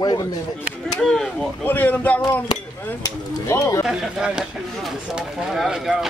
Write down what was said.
Wait a minute. What the hell them Dyrona at, man? Oh. It's on fire.